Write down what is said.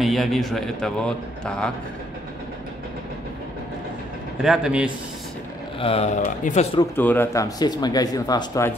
Я вижу это вот так. Рядом есть инфраструктура, там сеть магазинов А101.